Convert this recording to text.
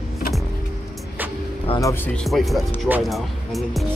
And obviously you just wait for that to dry now, and then you can